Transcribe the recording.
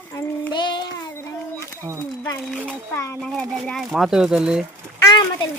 వందే మాతరం. మా తెలుగు తల్లి. మా తెలుగు.